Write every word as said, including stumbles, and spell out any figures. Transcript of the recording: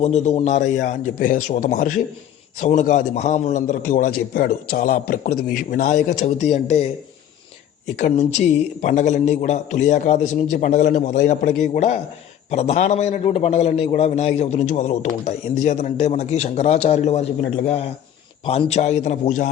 పొందుతూ ఉన్నారయ్యా అని చెప్పే సూత మహర్షి శౌనకాది మహామునులందరికీ కూడా చెప్పాడు. చాలా ప్రకృతి వినాయక చవితి అంటే ఇక్కడ నుంచి పండగలన్నీ కూడా తొలి ఏకాదశి నుంచి పండగలన్నీ మొదలైనప్పటికీ కూడా ప్రధానమైనటువంటి పండగలన్నీ కూడా వినాయక చవితి నుంచి మొదలవుతూ ఉంటాయి. ఎందుచేతనంటే మనకి శంకరాచార్యుల వారు చెప్పినట్లుగా పాంచాయతన పూజ.